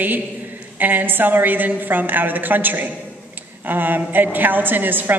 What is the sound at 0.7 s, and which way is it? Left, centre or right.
A woman's voice, right.